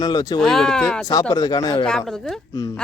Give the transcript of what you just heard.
வச்சு ஓய்வு எடுத்து சாப்பிட்றதுக்கான. சாப்பிட்றதுக்கு.